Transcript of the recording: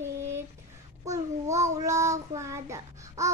Qul huwallahu ahad.